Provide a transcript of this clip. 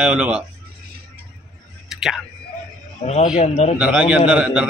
है वो लोग। क्या दरगाह के अंदर? दरगाह के अंदर।